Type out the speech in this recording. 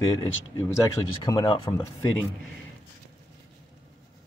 It was actually just coming out from the fitting.